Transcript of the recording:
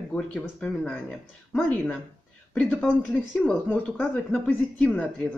Горькие воспоминания. Малина. При дополнительных символах может указывать на позитивный отрезок.